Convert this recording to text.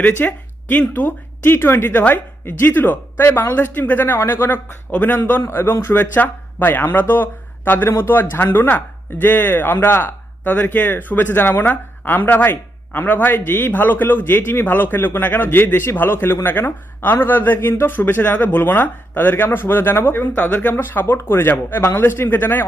হেরেছে, কিন্তু টি-20তে ভাই জিতলো। তাই বাংলাদেশ টিমকে জানাই অনেক অনেক অভিনন্দন এবং শুভেচ্ছা। ভাই আমরা তো তাদের মতো আর ঝান্ডু না যে আমরা তাদেরকে শুভেচ্ছা জানাবো না। আমরা ভাই যেই ভালো খেলুক, যেই টিমই ভালো খেলুক না কেন, যেই দেশই ভালো খেলুক না কেন, আমরা তাদের কিন্তু শুভেচ্ছা জানাতে ভুলবো না। তাদেরকে আমরা শুভেচ্ছা জানাবো এবং তাদেরকে আমরা সাপোর্ট করে যাবো। তাই বাংলাদেশ টিমকে জানাই।